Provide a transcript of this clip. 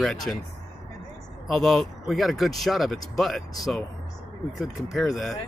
Gretchen. Although we got a good shot of its butt, so we could compare that.